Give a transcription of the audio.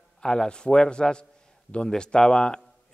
a las fuerzas donde estaba.